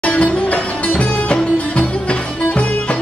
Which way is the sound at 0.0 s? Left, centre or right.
Left.